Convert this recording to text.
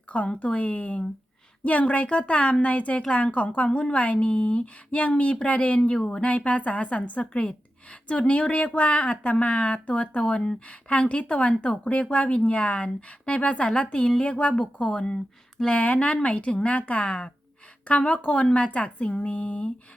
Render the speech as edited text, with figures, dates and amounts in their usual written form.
ของตัวเอง อย่างไรก็ตามในใจกลางของความวุ่นวายนี้ ยังมีประเด็นอยู่ในภาษาสันสกฤต จุดนี้เรียกว่าอัตมาตัวตน ทางทิศตะวันตกเรียกว่าวิญญาณ ในภาษาละตินเรียกว่าบุคคล และนั่นหมายถึงหน้ากาก คำว่าคนมาจากสิ่งนี้